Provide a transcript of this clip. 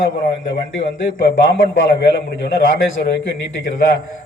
இந்த வண்டி வந்து இப்போ பாம்பன் பாலம் வேலை முடிஞ்சோடனே ராமேஸ்வரம் வரைக்கும் நீட்டிக்கிறதா.